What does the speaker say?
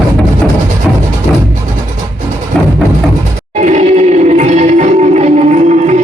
(no speech)